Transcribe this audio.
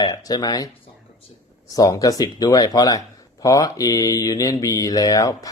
8 ใช่ไหม 2 กับ 10 2 กับ 10 ด้วย เพราะอะไร เพราะ A union B แล้ว